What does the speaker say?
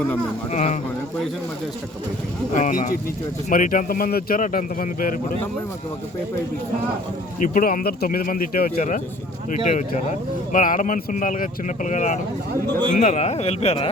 ఉన్నాం మేము. అటు తక్కువ పొజిషన్ మధ్య స్టక్ అయిపోయింది. అవునా? అటు నుంచి ఇటు నుంచి వచ్చేసి. మరి ఇటు ఎంతమంది వచ్చారు, అటు ఎంతమంది పేరు ఇప్పుడు? మొత్తం మేము ఒక పేపర్ అయిపోయింది. ఇప్పుడు అందరు 9 మంది ఇటే వచ్చారా? ఇటే వచ్చారా? మరి ఆడ మనిషి ఉండాలిగా, చిన్న పిల్లగాడు ఆడ ఉన్నారా? వెళ్ళిపోయారా?